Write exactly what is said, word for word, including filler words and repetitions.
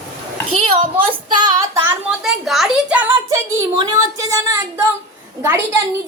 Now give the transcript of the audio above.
কি অবস্থা, তার মধ্যে গাড়ি চালাচ্ছে কি মনে হচ্ছে যেন একদম গাড়িটা নিজে।